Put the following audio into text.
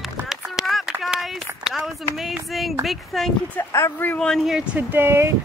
That's a wrap, guys. That was amazing. Big thank you to everyone here today.